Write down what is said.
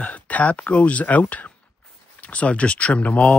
Tap goes out. So I've just trimmed them all.